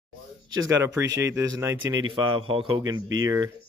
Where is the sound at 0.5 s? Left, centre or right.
Centre.